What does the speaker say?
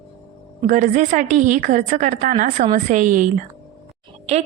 गरजेसाठीही खर्च करताना समस्या येईल. एक.